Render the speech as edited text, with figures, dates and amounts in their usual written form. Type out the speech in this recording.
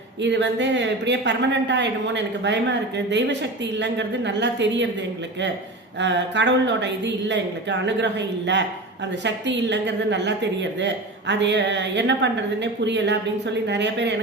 இது வந்து இப்படியே பர்மனெண்ட்டாக ஆகிடுமோன்னு எனக்கு பயமாக இருக்குது. தெய்வ சக்தி இல்லைங்கிறது நல்லா தெரியறது எங்களுக்கு. கடவுளோட இது இல்லை, எங்களுக்கு அனுகிரகம் இல்லை, அந்த சக்தி இல்லைங்கிறது நல்லா தெரியறது. அது என்ன பண்ணுறதுன்னே புரியலை அப்படின்னு சொல்லி நிறைய பேர்.